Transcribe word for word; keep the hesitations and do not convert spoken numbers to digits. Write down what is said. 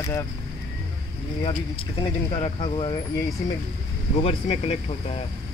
ये अभी कितने दिन का रखा हुआ है, ये इसी में गोबर इसी में कलेक्ट होता है।